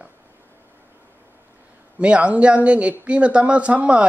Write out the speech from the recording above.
මේ අංගයන්ගෙන් එක්වීම තමයි සම්මා.